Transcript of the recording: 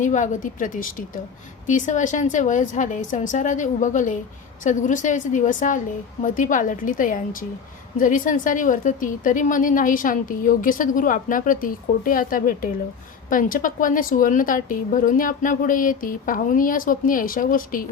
वागती प्रतिष्ठित. 30 वर्षांचे वय झाले, संसाराचे उबगले, सद्गुरुसेवेचे दिवस आले, मती पालटली तयांची. जरी संसारी वर्तती तरी मनी नाही शांती, योग्य सद्गुरू आपणाप्रती कोठे आता भेटेल. पंचपक्वान्ने सुवर्ण ताटी भरोनी आपणापुढे येती, पाहुनी या स्वप्नी ऐशा गोष्टी.